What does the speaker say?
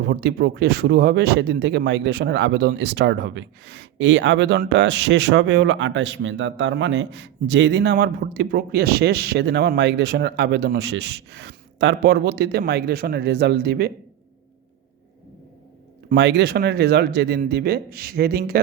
ভর্তি প্রক্রিয়া শুরু হবে, সেদিন থেকে মাইগ্রেশনের আবেদন স্টার্ট হবে। এই আবেদনটা শেষ হবে হলো 28 মে। তার মানে যেই দিন আমার ভর্তি প্রক্রিয়া শেষ, সেদিন আমার মাইগ্রেশনের আবেদনও শেষ। তার পরবর্তীতে মাইগ্রেশনের রেজাল্ট দিবে। মাইগ্রেশনের রেজাল্ট যেদিন দিবে সেদিনকার।